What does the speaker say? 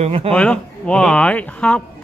啦。係咯，哇！黑。